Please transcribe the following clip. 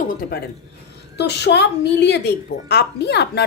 হতে পারেন। তো সব মিলিয়ে দেখব আপনি আপনার।